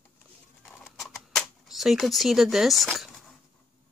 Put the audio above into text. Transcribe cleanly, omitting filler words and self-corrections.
So you could see the disc.